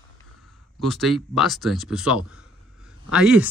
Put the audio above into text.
Gostei bastante, pessoal. Aí,